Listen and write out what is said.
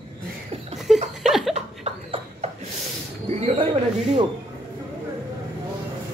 Video नहीं बना video.